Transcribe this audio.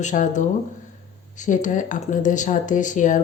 সুস্বাদু, সেটা আপনাদের সাথে শেয়ার।